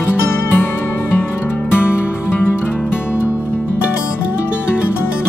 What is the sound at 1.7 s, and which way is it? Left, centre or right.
Music, left.